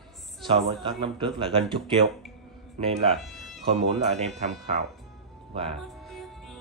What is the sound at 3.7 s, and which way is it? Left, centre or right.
Speech, centre.